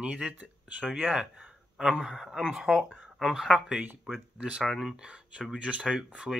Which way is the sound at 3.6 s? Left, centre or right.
Right.